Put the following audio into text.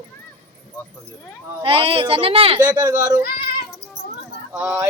విలేకర్ గారు.